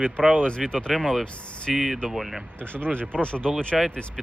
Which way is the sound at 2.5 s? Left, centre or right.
Left.